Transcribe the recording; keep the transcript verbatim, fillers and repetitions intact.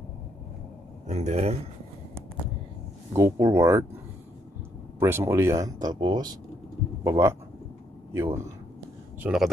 And then, go forward. Press mo ulit yan. Tapos, baba. Yun. So, naka